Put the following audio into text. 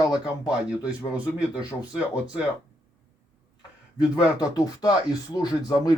Кампанії. Тобто ви розумієте, що все оце відверта туфта і служить за.